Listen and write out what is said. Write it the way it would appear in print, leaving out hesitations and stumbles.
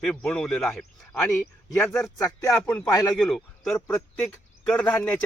हे बनवलेलं आहे. आणि या जर चकत्या आपण पाहायला गेलो तर प्रत्येक कडधान्याच्या.